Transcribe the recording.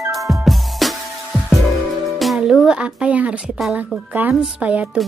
Lalu, apa yang harus kita lakukan supaya tubuh